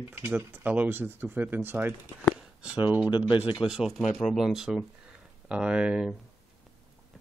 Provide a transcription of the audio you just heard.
That allows it to fit inside. So that basically solved my problem. So I